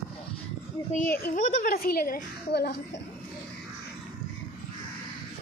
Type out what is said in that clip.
देखो ये वो तो बड़ा सही लग रहा है वो वाला।